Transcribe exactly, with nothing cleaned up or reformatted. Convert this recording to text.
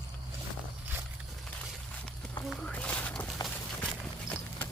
โอ้ย